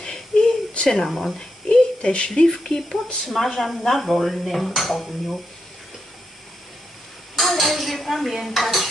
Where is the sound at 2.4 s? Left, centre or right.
Centre.